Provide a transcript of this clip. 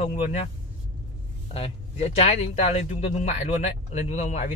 Thông luôn nhá. Đây, rẽ trái thì chúng ta lên trung tâm thương mại luôn đấy, lên trung tâm thương mại.